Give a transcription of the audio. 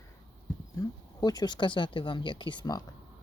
Ну, хочу сказати вам, який смак.